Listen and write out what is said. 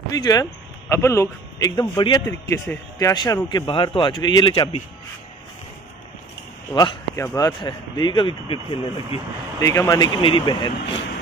अभी जो है अपन लोग एकदम बढ़िया तरीके से तैयार श्यार होके बाहर तो आ चुके हैं। ये ले चाबी, वाह क्या बात है। देविका भी क्रिकेट खेलने लगी, देविका माने कि मेरी बहन।